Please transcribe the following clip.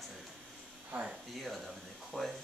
された。はい。で、家はダメで、ここへ。